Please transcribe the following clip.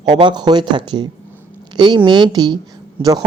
অবাক হয়ে থাকে। এই মেয়েটি যখন।